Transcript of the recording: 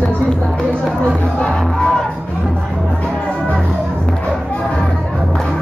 Chista, ella.